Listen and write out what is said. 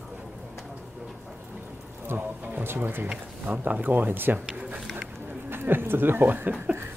哦，好奇怪，怎么好像打得跟我很像？这是我。